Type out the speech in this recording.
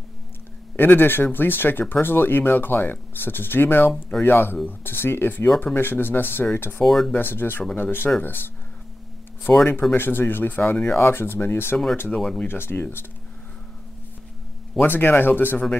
In addition, please check your personal email client, such as Gmail or Yahoo, to see if your permission is necessary to forward messages from another service. Forwarding permissions are usually found in your options menu, similar to the one we just used. Once again, I hope this information